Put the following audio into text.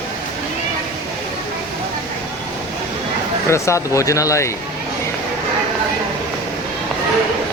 Prasad Bhojanalaya.